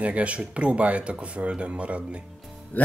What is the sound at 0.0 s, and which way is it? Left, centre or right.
Speech, right.